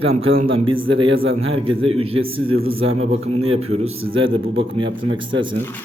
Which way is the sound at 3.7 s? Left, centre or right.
Right.